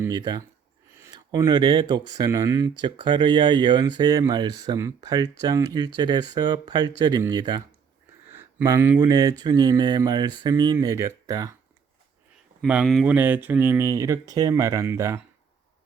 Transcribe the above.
입니다. 오늘의 독서는 즈카르야 예언서의 말씀 8장 1절에서 8절입니다. 만군의 주님의 말씀이 내렸다. 만군의 주님이 이렇게 말한다.